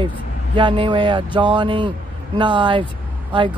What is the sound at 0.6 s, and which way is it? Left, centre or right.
Speech, centre.